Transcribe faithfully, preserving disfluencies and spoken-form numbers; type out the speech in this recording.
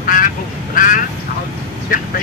តាគង់ណាឲ្យចាក់ដី។